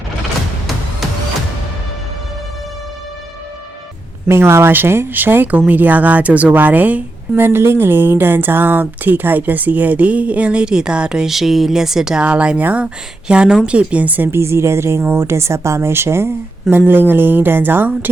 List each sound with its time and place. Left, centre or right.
4.3 s speech: right
14.3 s a woman's voice: right